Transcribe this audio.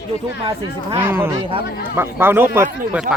YouTube มา 45 พอดีครับ บาวนุเปิดฝา